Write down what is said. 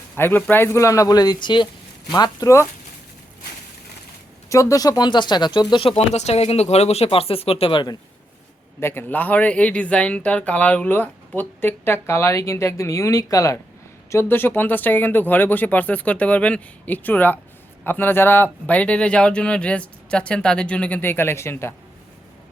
আর এগুলো প্রাইসগুলো আমরা বলে দিচ্ছি মাত্র 1450 টাকা। 1450 টাকায় কিন্তু ঘরে বসে পারচেস করতে পারবেন। দেখেন লাহোরের এই ডিজাইনটার কালারগুলো, প্রত্যেকটা কালারই কিন্তু একদম ইউনিক কালার। 1450 টাকায় কিন্তু ঘরে বসে পারচেস করতে পারবেন। একটু আপনারা যারা বাইরে টাইরে যাওয়ার জন্য ড্রেস চাচ্ছেন তাদের জন্য কিন্তু এই কালেকশনটা।